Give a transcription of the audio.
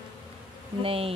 नेईं।